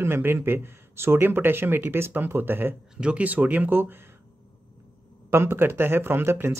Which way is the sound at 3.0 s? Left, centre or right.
Right.